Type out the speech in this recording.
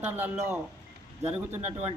లలో జరుగుతున్నటువంటి.